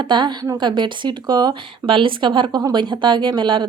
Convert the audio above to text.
ᱦᱟᱛᱟᱣᱟ, ᱱᱚᱝᱠᱟ ᱵᱮᱰᱥᱤᱴ ᱠᱚ, ᱵᱟᱹᱞᱤᱥ ᱠᱟᱵᱷᱟᱨ ᱠᱚᱦᱚᱸ ᱵᱟᱹᱧ ᱦᱟᱛᱟᱣ ᱜᱮᱭᱟ ᱢᱮᱞᱟ ᱨᱮ᱾